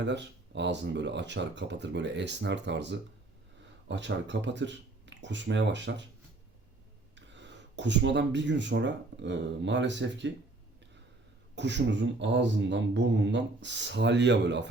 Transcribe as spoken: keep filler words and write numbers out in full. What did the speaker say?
Eder. Ağzını böyle açar kapatır, böyle esner tarzı. Açar kapatır, kusmaya başlar. Kusmadan bir gün sonra e, maalesef ki kuşunuzun ağzından burnundan salya böyle.